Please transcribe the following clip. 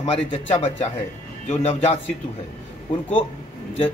हमारे जच्चा बच्चा है, जो नवजात शिशु है, उनको।